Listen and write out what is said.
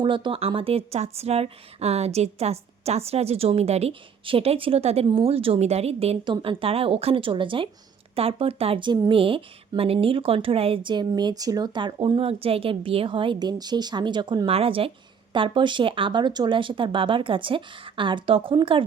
মূলত আমাদের চাঁচড়ার যে চাঁচড়া যে জমিদারি, সেটাই ছিল তাদের মূল জমিদারি। দেন তো তারা ওখানে চলে যায়। তারপর তার যে মেয়ে, মানে নীলকণ্ঠ রায়ের যে মেয়ে ছিল, তার অন্য এক জায়গায় বিয়ে হয়। দেন সেই স্বামী যখন মারা যায়, তারপর সে আবারও চলে আসে তার বাবার কাছে। আর তখনকার।